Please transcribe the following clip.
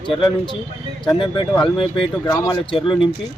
చెర్ల నుంచి చందంపేట, అల్మైపేట గ్రామాల చెర్లు నింపి.